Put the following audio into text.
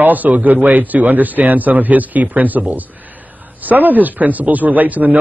Also a good way to understand some of his key principles. Some of his principles relate to the